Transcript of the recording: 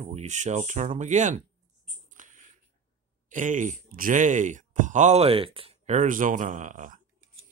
We shall turn them again. A.J. Pollock, Arizona.